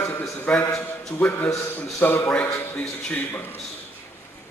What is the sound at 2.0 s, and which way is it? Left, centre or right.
Speech, left.